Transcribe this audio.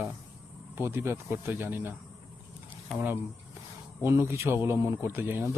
প্রতিবাদ করতে জানি না, আমরা অন্য কিছু অবলম্বন করতে জানি না।